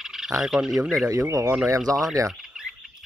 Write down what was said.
Hai con yếm này là yếm của con nó em rõ nhỉ.